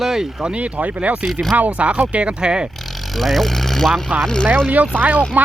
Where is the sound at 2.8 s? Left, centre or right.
Centre.